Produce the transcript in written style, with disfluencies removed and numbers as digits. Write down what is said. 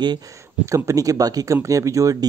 Company के बाकी कंपनियां भी जो है।